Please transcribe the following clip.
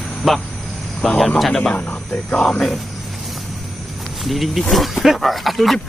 Bang, Bang, jangan bercanda, Bang. Mengkhianati kami. Di. Tuh, Jip.